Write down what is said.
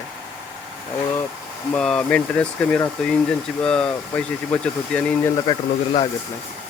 त्यामुळं मेंटेनन्स कमी राहतो, इंजनची पैशाची बचत होती आणि इंजनला पेट्रोल वगैरे लागत नाही.